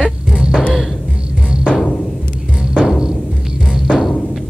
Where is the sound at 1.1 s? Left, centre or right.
Centre.